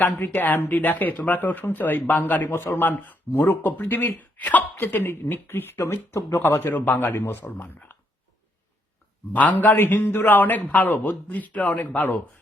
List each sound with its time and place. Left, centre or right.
0.0 s speech: left
2.5 s speech: left
9.3 s speech: left